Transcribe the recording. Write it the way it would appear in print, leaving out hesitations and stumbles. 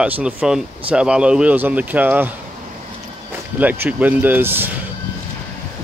Lights on the front, set of alloy wheels on the car, electric windows.